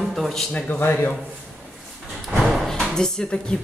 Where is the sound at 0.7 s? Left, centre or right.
Left.